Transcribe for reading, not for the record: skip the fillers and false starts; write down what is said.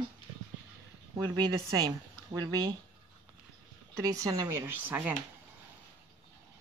Will be the same, will be 3 centimeters again.